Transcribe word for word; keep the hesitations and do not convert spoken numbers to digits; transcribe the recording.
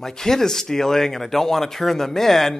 my kid is stealing and I don't want to turn them in.